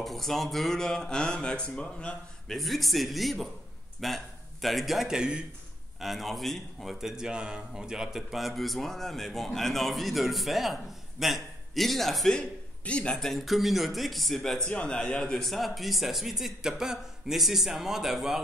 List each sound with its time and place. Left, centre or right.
0.0 s speech: centre
2.4 s a man's voice: centre
5.9 s a man's voice: centre
12.4 s a man's voice: centre
13.2 s a man's voice: centre
14.7 s speech: centre
15.4 s a man's voice: centre